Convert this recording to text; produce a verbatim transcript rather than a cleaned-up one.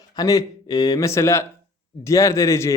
Hani e, mesela diğer dereceye.